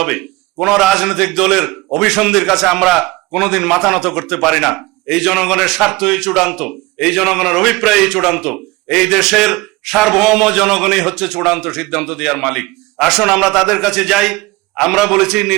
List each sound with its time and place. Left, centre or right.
0.0 s a man's voice: centre